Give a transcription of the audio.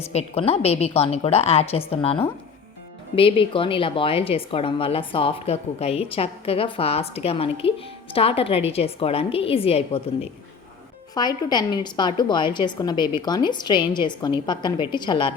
పెట్టుకున్న బేబీ కార్న్ని కూడా యాడ్ చేస్తున్నాను. బేబీ కార్న్ ఇలా బాయిల్ చేసుకోవడం వల్ల సాఫ్ట్గా కుక్ అయ్యి చక్కగా ఫాస్ట్గా మనకి స్టార్టర్ రెడీ చేసుకోవడానికి ఈజీ అయిపోతుంది. 5 to 10 minutes పాటు బాయిల్ చేసుకున్న బేబీ కార్న్ని స్ట్రెయిన్ చేసుకొని పక్కన పెట్టి చల్లారి.